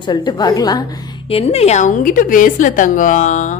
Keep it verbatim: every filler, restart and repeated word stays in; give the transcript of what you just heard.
சொல்லிட்டு பார்க்கலாம். என்னய்யா உங்ககிட்ட பேசல தங்கம்.